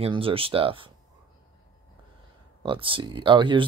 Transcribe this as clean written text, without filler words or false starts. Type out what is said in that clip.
Or stuff. Let's see. Oh, here's